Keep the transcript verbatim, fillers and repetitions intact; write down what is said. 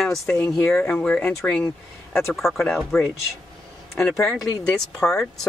Now staying here, and we're entering at the Crocodile Bridge. And apparently this part, so